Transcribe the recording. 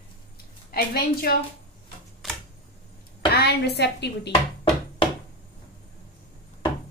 Adventure and receptivity.